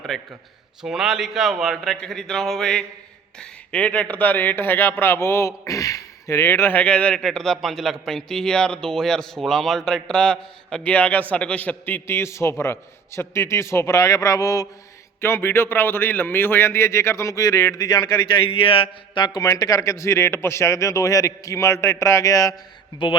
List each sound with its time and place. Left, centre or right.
0.1 s speech: centre
0.8 s speech: centre; by 6.4 s left
6.4 s speech: left
7.2 s speech: centre
10.9 s a man's voice: centre; by 14.7 s left
15.2 s speech: left
17.7 s a man's voice: left
18.6 s a sound: left
19.1 s speech: left
19.4 s a man's voice: left
23.0 s a sound: left